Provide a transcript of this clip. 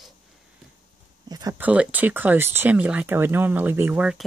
If I pull it too close to me like I would normally be working,